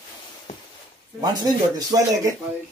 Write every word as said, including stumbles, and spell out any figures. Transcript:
Once le ndoda isweleke.